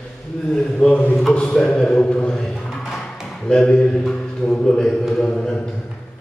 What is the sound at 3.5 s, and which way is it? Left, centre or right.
A man's voice, centre.